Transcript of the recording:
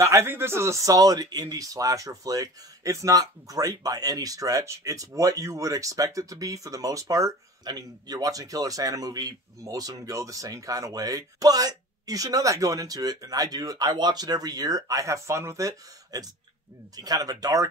I think this is a solid indie slasher flick. It's not great by any stretch. It's what you would expect it to be for the most part. I mean, you're watching a Killer Santa movie. Most of them go the same kind of way. But you should know that going into it, and I do. I watch it every year. I have fun with it. It's kind of a dark,